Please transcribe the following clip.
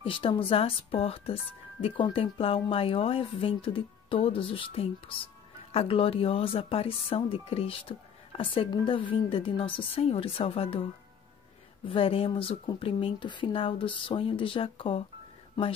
Estamos às portas de contemplar o maior evento de todos os tempos, a gloriosa aparição de Cristo, a segunda vinda de nosso Senhor e Salvador. Veremos o cumprimento final do sonho de Jacó, mas